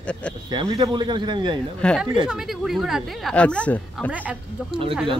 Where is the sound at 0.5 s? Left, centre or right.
Centre.